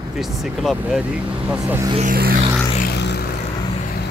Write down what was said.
Piste cyclable هذه خاصة.